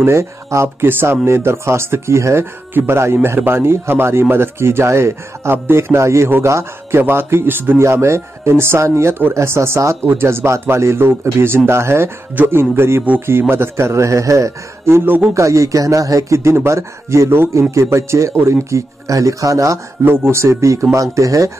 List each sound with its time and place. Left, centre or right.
0.0 s speech: right
0.8 s speech: right
7.8 s speech: right
14.9 s speech: right
15.3 s speech: right
20.2 s speech: right